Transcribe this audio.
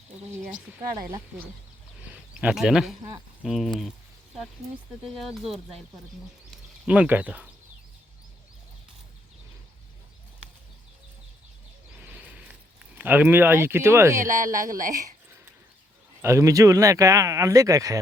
हे अशी काढायला लागते ते. आतल्या ना. हा. हम्म. शॉर्ट नुसतं त्याच्यावर जोर जाईल परत मग. मग काय तर. अगं मी आई किती वाजले? यायला लागलाय. अगं मी जेवलं नाही काय, आणले काय खायला?